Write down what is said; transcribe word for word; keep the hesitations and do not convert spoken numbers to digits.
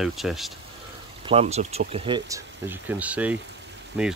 Noticed. Plants have took a hit, as you can see. These